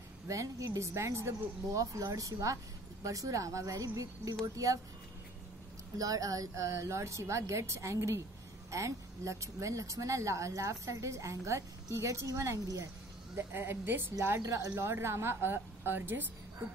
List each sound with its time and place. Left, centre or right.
0.3 s speech: right
5.9 s speech: right
13.4 s a woman's voice: right
14.4 s a woman's voice: right